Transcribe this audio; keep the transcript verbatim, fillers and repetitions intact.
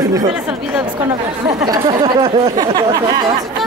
No se les olvida, busco novio.